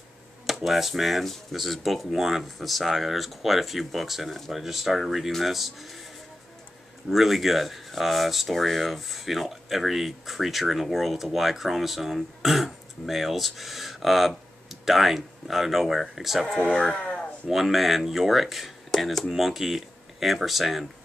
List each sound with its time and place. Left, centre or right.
0.7 s speech: centre
7.1 s speech: centre
16.5 s speech: left
17.5 s speech: centre